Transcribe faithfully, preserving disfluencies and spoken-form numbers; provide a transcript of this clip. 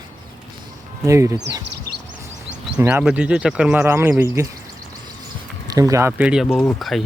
એવી રીતે. ને આ બધી જો ચક્કર મારો આમણી વહી ગઈ, કેમ કે આ પેડિયા બહુ ખાઈ.